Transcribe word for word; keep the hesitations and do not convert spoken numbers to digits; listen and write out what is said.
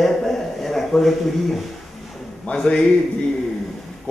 Época era coletoria. Mas aí de.